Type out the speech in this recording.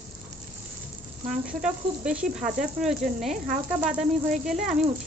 মাংসটা খুব বেশি ভাজার প্রয়োজন নেই, হালকা বাদামি হয়ে গেলে আমি উঠিয়ে।